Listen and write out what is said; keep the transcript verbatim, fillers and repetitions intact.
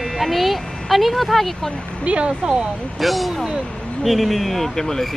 อันนี้อันนี้คือถ่ายกี่คน เดี่ยวสอง เยอะ คู่หนึ่ง นี่นี่นี่เต็มหมดเลย